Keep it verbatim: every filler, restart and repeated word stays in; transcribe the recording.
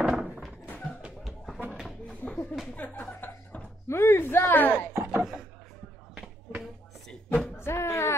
Move, Zach! Sit. Zach!